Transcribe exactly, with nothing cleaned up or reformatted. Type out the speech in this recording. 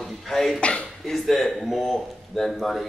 Be paid? Is there more than money?